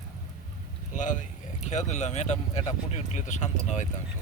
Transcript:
খেয়া দিলাম, এটা এটা ফুটে উঠলে তো সান্ত্বনা পাইতাম একটু।